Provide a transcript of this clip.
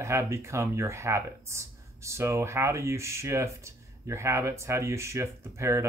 Have become your habits. So how do you shift your habits? How do you shift the paradigm?